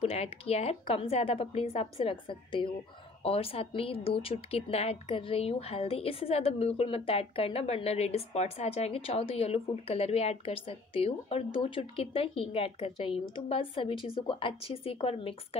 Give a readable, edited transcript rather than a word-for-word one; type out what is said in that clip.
Add किया है, कम ज़्यादा आप अपने हिसाब से रख सकते हो। और साथ में ही 2 चुटकी इतना ऐड कर रही हूँ हल्दी, इससे ज़्यादा बिल्कुल मत ऐड करना वरना रेड स्पॉट्स आ जाएंगे। चाहो तो yellow food colour भी ऐड कर सकते हो। और 2 चुटकी इतना हींग ऐड कर रही हूँ। तो बस सभी चीज़ों को अच्छे से एक और मिक्स कर।